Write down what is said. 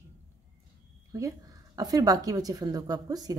हो गया। अब फिर बाकी बचे फंदों को आपको सीधा।